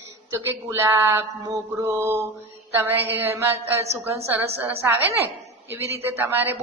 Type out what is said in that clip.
તો કે ગુલાબ, મોગરો, તમે એમાં સુગંધ સરસ સરસ આવે ને, એવી રીતે તમારે.